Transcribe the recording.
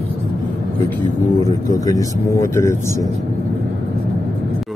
Какие горы, как они смотрятся.